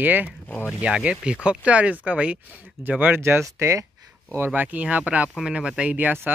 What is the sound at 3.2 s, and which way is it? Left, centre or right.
Speech, right.